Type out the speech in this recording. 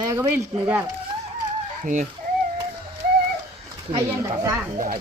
വേഗം വലിക്കുന്നു കയറും. കയ്യണ്ട.